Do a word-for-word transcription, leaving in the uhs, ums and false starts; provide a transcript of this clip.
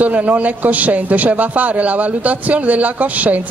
Non è cosciente, cioè va a fare la valutazione della coscienza.